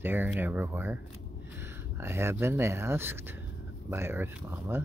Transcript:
There and everywhere. I have been asked by EarthMama.